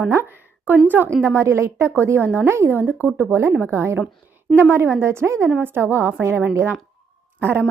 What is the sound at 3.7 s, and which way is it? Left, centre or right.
A woman's voice, right.